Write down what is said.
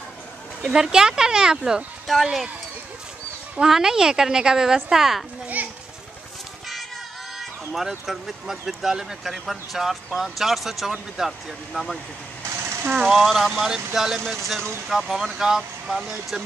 इधर क्या कर रहे हैं आप लोग? टॉयलेट। वहाँ नहीं है करने का व्यवस्था? नहीं। हमारे उत्क्रमित मध्य विद्यालय में करीबन 454 विद्यार्थी अभी नामांकित हैं। हाँ। और हमारे विद्यालय में जैसे रूम का, भवन का, माने जमीन।